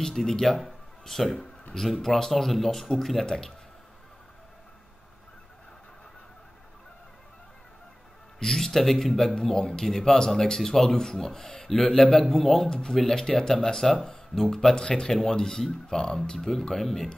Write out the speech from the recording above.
Des dégâts seul. Pour l'instant, je ne lance aucune attaque. Juste avec une bague boomerang, qui n'est pas un accessoire de fou, hein. La bague boomerang, vous pouvez l'acheter à Tamassa, donc pas très très loin d'ici. Enfin, un petit peu quand même, mais...